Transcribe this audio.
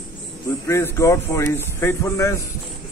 We praise God for His faithfulness.